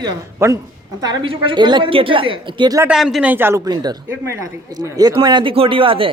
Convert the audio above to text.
પણ અને તારે બીજું કશું કરવું હોય તો એટલે કેટલા કહી દે. કેટલા ટાઈમથી નહીં ચાલુ પ્રિન્ટર? એક મહિનાથી. એક મહિનાથી ખોટી વાત છે.